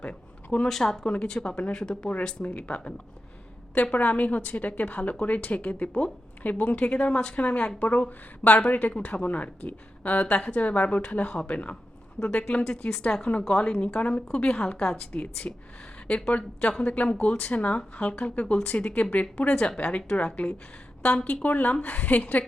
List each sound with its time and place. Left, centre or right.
0.0 s a sound: left
0.7 s speech: centre
1.0 s a woman's voice: left
3.9 s a woman's voice: left
6.7 s a woman's voice: left
13.6 s a woman's voice: left